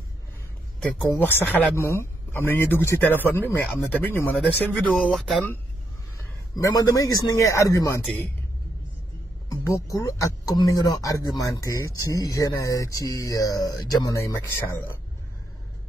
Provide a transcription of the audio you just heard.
Te comme wax sa xalaat moom, am na ñuy dugg ci téléphone bi, mais am na tamit ñu mën a def seen vidéo waxtaan. Mais man damay gis ni ngay argumenté bokkul ak comme ni nga doon argumenté ci jamonoy Macky Sall.